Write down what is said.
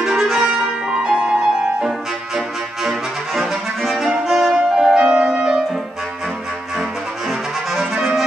(no speech)